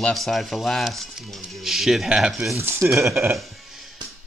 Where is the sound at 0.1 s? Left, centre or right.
Centre.